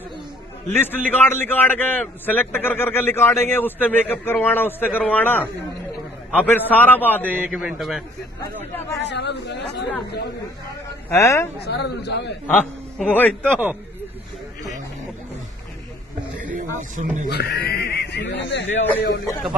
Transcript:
List लिकाड़ लिकाड़ के, select कर करके लिकाड़ेंगे, उससे मेकअप करवाना, उससे करवाना, और फिर सारा बात है 1 मिनट में। हैं? हाँ, वही तो।